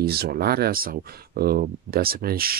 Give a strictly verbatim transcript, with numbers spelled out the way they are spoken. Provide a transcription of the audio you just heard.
Izolarea sau de asemenea.